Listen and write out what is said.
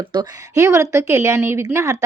हे व्रत केल्याने विघ्नहर्ता.